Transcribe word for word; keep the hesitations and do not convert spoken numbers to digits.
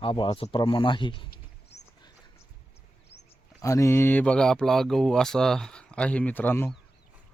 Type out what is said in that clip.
आभाळाचं प्रमाण आहे. आणि बघा, आपला गहू असा आहे मित्रांनो.